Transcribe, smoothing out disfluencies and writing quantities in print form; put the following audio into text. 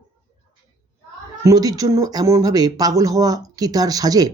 নদীর জন্য এমনভাবে পাগল হওয়া কি তার সাজে?